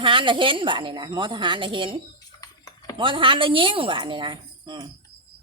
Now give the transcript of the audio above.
หารละเห็นบาดนี่นะหมอทหารละเห็น หมอทหารละยิงบาดนี่นะ